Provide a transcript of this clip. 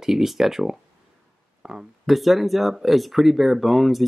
TV schedule. The settings app is pretty bare bones.